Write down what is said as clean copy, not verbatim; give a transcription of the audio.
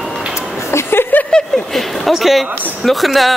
Oké, nog een